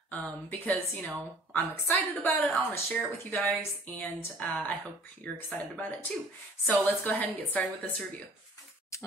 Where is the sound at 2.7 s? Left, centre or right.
Left.